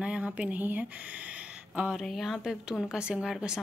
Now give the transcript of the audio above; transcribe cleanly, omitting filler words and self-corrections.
यहाँ पे नहीं है। और यहाँ पे तो उनका श्रृंगार का।